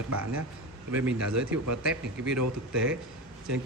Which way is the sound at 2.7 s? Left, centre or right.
Centre.